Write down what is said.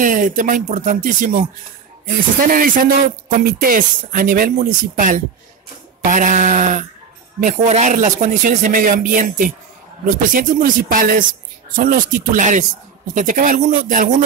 Tema importantísimo. Se están realizando comités a nivel municipal para mejorar las condiciones de medio ambiente. Los presidentes municipales son los titulares. Nos platicaba alguno.